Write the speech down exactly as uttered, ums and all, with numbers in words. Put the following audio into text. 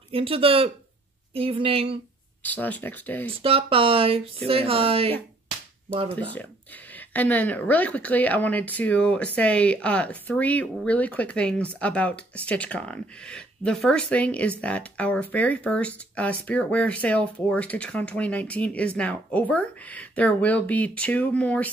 Into the evening. Slash next day. Stop by, say hi. Yeah. Blah, blah, blah. Do. And then really quickly, I wanted to say uh, three really quick things about StitchCon. The first thing is that our very first uh, Spiritwear sale for StitchCon twenty nineteen is now over. There will be two more